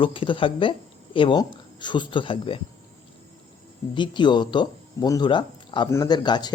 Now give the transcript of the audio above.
সুরক্ষিত থাকবে এবং সুস্থ থাকবে। দ্বিতীয়ত বন্ধুরা, আপনাদের গাছে।